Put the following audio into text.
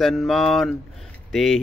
सन्मान। ते।